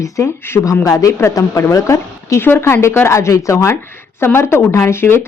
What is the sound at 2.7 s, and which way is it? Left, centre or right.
Speech, left.